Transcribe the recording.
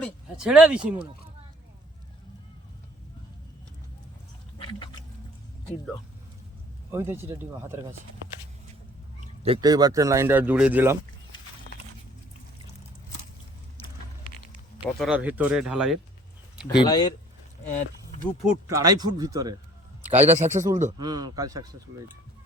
হ্যাঁ, ছেড়ে দিছি মনে কর। ওই তো চিটা ডিবা হাতের কাছে। দেখতেই পাচ্ছেন লাইনটা জুড়ে দিলাম। কতটা ভেতরে ঢালাইয়ের 2 ফুট 2.5 ফুট ভিতরে। কাজটা সাকসেসফুল তো? হুম, কাজ সাকসেসফুল হয়েছে।